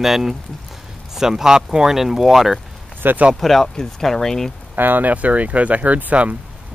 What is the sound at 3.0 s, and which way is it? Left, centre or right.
Speech, right.